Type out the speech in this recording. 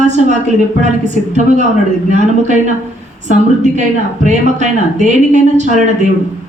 వాకిలు విప్పడానికి సిద్ధముగా ఉన్నాడు. జ్ఞానముకైనా, సమృద్ధికైనా, ప్రేమకైనా, దేనికైనా చాలిన దేవుడు.